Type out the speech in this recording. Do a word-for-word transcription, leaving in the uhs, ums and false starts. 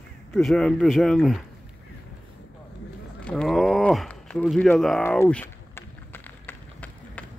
Bisschen, bisschen. Ja, so sieht das aus.